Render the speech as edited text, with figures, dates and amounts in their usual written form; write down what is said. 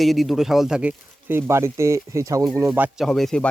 যদি দুটো ছাগল থাকে, সেই বাড়িতে সেই ছাগলগুলোর বাচ্চা হবে, সেই।